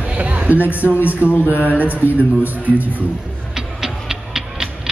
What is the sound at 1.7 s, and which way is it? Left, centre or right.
Speech, right.